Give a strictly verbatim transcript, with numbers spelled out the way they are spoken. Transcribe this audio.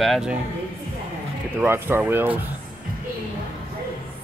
Badging. Get the Rockstar wheels.